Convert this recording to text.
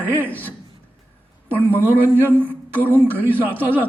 आहेच, पण मनोरंजन करून घरी जाता जाता.